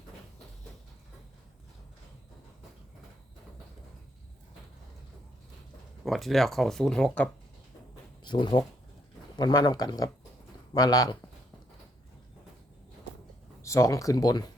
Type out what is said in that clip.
งวดที่แล้วเข้า06ครับ 06 มันมานำกันครับ มาล่าง 2ขึ้นบน